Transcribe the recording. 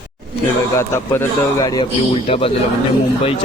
हे बघा, आता परत गाडी आपली उलट्या बाजूला म्हणजे मुंबईच्या.